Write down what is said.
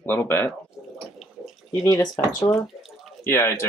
A little bit. You need a spatula? Yeah, I do.